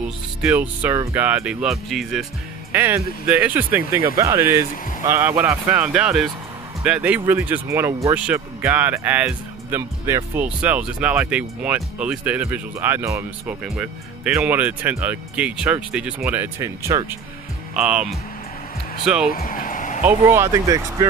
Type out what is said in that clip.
Still serve God. They love Jesus. And the interesting thing about it is, what I found out is that they really just want to worship God as their full selves. It's not like they want, at least the individuals I know I've spoken with, they don't want to attend a gay church. They just want to attend church. So overall, I think the experience